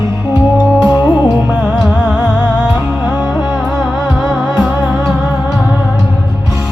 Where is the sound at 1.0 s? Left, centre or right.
Centre.